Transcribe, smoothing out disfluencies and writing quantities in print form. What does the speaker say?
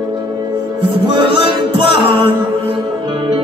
With woodland blonde.